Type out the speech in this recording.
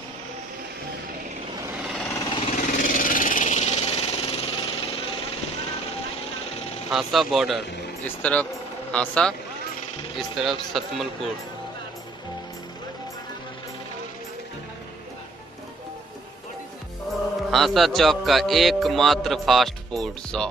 Hansa border, इस तरफ हांसा, इस तरफ सतमलपुर। हांसा चौक का एकमात्र fast food shop.